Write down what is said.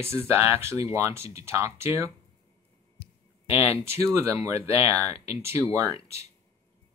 That I actually wanted to talk to, and two of them were there, and two weren't.